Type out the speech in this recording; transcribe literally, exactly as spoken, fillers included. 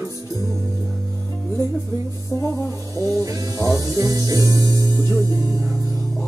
Living for a whole of no change, but you and me.